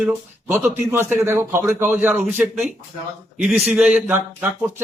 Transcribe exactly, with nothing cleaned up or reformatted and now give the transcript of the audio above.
গত তিন মাস থেকে দেখো খবরের কাগজে আর অভিষেক নেই, ইডি সিবিআই এর ডাক ডাক পড়ছে।